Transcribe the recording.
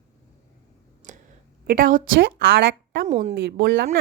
এটা হচ্ছে আর একটা মন্দির, বললাম না।